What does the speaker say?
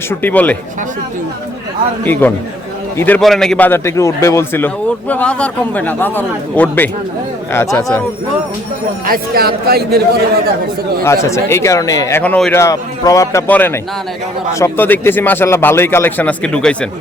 ছুটি বলে কি কোন ঈদের পরে নাকি বাজারটা একটু উঠবে বলছিল। উঠবে, বাজার কমবে না, বাজার উঠবে। উঠবে। আচ্ছা আচ্ছা। আজকে আজকে ঈদের পরে বাজার হচ্ছে তো। আচ্ছা আচ্ছা, এই কারণে এখনো ওইটা প্রভাবটা পড়ে নাই। না না, এটা সব তো দেখতেছি মাশাআল্লাহ ভালোই কালেকশন আজকে ঢুকাইছেন।